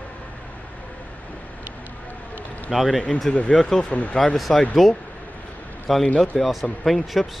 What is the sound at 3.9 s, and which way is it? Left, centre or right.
Speech, left.